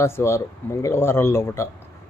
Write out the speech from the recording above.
రాశివారు మంగళవారం లోపట.